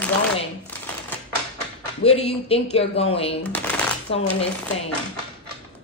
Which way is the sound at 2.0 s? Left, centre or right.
Left.